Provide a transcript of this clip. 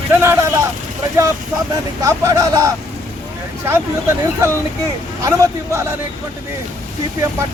విడనాడాలా, ప్రజాస్వామ్యాన్ని కాపాడాలా, శాంతియుత నిరసనలకి అనుమతి ఇవ్వాలనేటువంటిది సిపిఎం పార్టీ.